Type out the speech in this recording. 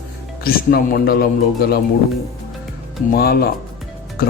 కృష్ణా మండలంలో గల ముడుమాల.